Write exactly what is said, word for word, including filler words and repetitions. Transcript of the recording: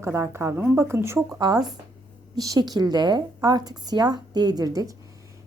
Kadar kavrulun. Bakın çok az bir şekilde artık siyah değdirdik.